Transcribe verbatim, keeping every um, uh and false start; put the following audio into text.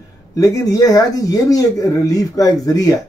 लेकिन ये है कि ये भी एक रिलीफ का एक जरिया है।